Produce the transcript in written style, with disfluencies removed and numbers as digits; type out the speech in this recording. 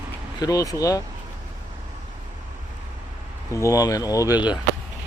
키로수가 궁금하면 500원.